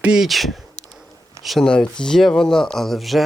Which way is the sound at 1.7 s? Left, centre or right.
Centre.